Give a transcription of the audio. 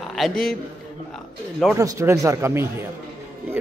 And a lot of students are coming here.